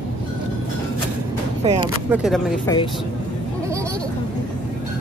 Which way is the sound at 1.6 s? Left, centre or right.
Centre.